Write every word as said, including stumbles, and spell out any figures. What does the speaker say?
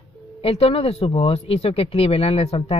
El tono de su voz hizo que Cleveland le soltara.